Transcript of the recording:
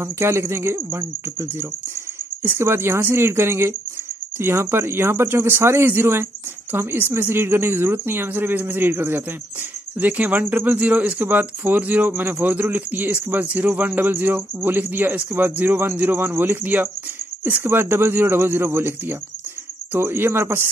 हम क्या लिख देंगे? 1000। इसके बाद यहाँ से रीड करेंगे तो यहाँ पर चूँकि सारे ही ज़ीरो हैं तो हम इसमें से रीड करने की ज़रूरत नहीं है, हम सिर्फ इसमें से रीड करते जाते हैं। तो देखें 1000, इसके बाद 40, मैंने 40 लिख दिए, इसके बाद 0100 वो लिख दिया, इसके बाद 0101 वो लिख दिया, इसके बाद 0000 वो लिख दिया। तो ये हमारे पास।